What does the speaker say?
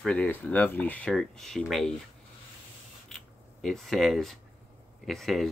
For this lovely shirt she made. It says